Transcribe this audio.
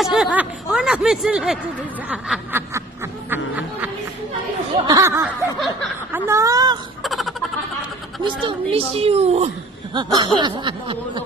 Una, miss sila. Anak! Miss you.